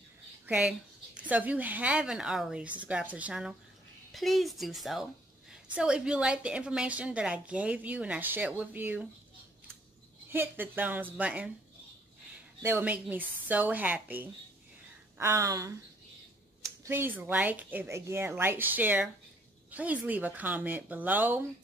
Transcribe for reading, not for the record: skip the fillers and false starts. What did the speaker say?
Okay, so if you haven't already subscribed to the channel, please do so. So if you like the information that I gave you and I shared with you, hit the thumbs button. That will make me so happy. Please like, if again, like, share. Please leave a comment below.